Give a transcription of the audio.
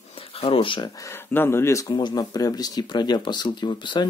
хорошая. Данную леску можно приобрести, пройдя по ссылке в описании.